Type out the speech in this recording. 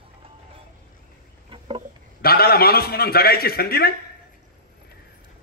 दादाला माणूस म्हणून जगायची संधी नाही.